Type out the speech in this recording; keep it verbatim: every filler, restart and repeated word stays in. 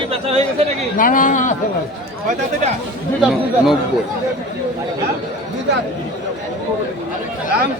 না না না আছে ভাই। ন- নব্বই। দাম।